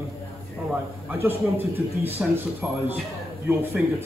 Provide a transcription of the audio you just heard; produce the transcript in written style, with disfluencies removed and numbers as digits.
All right, I just wanted to desensitize your fingertips.